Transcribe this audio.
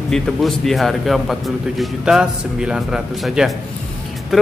Ditebus di harga 47.900.000 saja.